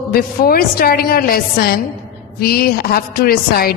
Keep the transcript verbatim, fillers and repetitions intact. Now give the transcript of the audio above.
Before starting our lesson, we have to recite.